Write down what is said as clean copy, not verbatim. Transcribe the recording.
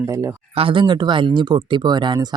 ഉണ്ടല്ലോ, അതിങ്ങോട്ട് വലിഞ്ഞ് പൊട്ടി പോരാനും.